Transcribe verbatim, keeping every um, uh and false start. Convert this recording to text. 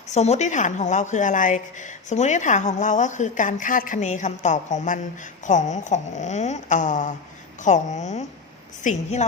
สมมติฐานของเราคืออะไร สมมติฐานของเราก็คือการคาดคะเนคำตอบของมันของของเอ่อของสิ่งที่เรา